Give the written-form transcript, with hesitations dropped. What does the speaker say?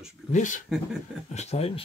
Nis, Štajn.